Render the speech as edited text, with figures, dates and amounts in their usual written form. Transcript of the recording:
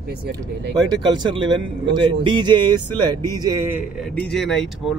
Place here today. Like വൈകിട്ട് cultural event, മറ്റേ DJs അല്ലേ, DJ night.